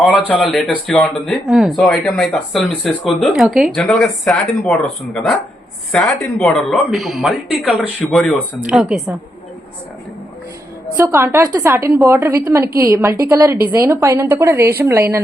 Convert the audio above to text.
చాలా చాలా లేటెస్ట్ గా ఉంటుంది. సో ఐటమ్ అయితే అస్సలు మిస్ చేసుకోవద్దు. జనరల్ గా సాటిన్ బార్డర్ వస్తుంది కదా, సాటిన్ బార్డర్ లో మీకు multi colour shibori వస్తుంది. Okay sir. So contrast satin border with మనకి multi colour design, పైనంతా కూడా రేషం లైన్.